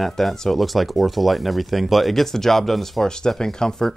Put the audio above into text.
At that, so it looks like Ortholite and everything, but it gets the job done as far as stepping comfort.